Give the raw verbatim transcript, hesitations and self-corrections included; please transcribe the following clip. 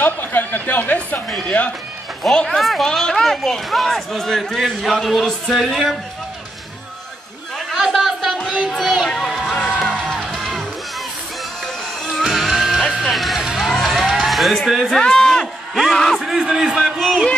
Apakaļ, ka tev nesamīn, ja? O, kas pa ātrumu! Tas mazliet ir jādod uz ceļiem. Atbalstam Dici! Nesteidzies, nu, ir viss ir izdarījis, lai būtu!